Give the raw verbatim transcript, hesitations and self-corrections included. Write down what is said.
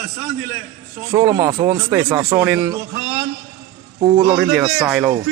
Saw lamah sawn stage ah sawnin Pu Lalrinliana Sailo.